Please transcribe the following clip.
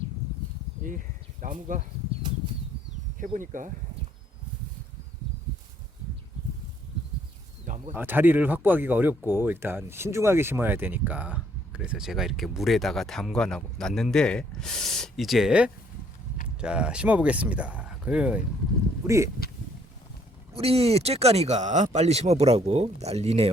이 나무가 해보니까 나무가 자리를 확보하기가 어렵고 일단 신중하게 심어야 되니까 그래서 제가 이렇게 물에다가 담가 놨는데 이제 자, 심어 보겠습니다. 우리 쬐깐이가 빨리 심어 보라고 난리네요.